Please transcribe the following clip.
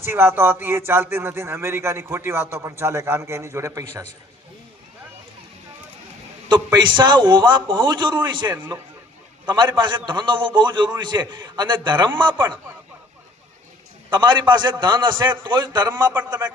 વાતો હતી એ ચાલતી નથી ને અમેરિકાની ખોટી વાતો પણ ચાલે, કારણ કે એની જોડે પૈસા છે. તો પૈસા હોવા બહુ જરૂરી છે. તમારી પાસે ધન હોવું બહુ જરૂરી છે. અને ધર્મમાં પણ તમારી પાસે ધન હશે તો જ ધર્મમાં પણ તમે.